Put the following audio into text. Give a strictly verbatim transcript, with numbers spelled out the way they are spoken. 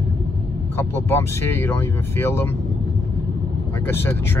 A couple of bumps here, you don't even feel them. Like I said, the